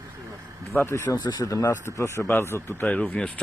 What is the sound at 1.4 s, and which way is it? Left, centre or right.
Speech, left.